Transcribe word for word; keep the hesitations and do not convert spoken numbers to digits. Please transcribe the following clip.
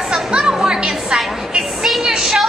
A little more insight. His senior show.